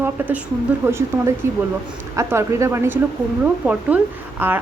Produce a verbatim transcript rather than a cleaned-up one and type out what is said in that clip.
কাবাবটা এত সুন্দর হয়েছিল তোমাদের কী বলবো। আর তরকারিটা বানিয়েছিল কুমড়ো, পটল আর।